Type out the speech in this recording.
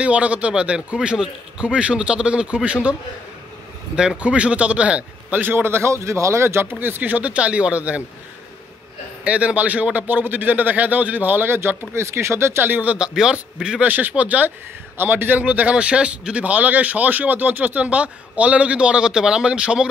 Order করতে পারেন। দেখেন খুবই সুন্দর, খুবই সুন্দর চাদরটা কিন্তু খুবই সুন্দর। দেখেন খুবই সুন্দর চাদরটা। হ্যাঁ, বালিশের কাপড়টা দেখাও, যদি ভালো লাগে ঝটপট করে স্ক্রিনশট দিয়ে চালিয়ে অর্ডার। দেখেন এই দেন বালিশের কাপড়টা, পরবর্তী ডিজাইনটা দেখায় দাও, যদি ভালো লাগে ঝটপট করে স্ক্রিনশট দিয়ে চালিয়ে অর্ডার। ভিউয়ার্স, ভিডিওটি প্রায় শেষ পর্যায়ে, আমার ডিজাইনগুলো দেখানো শেষ। যদি ভালো লাগে সরাসরি আমার দোকান চলে আসতে পারেন বা অনলাইনেও কিন্তু অর্ডার করতে পারেন। আমরা কিন্তু সমগ্র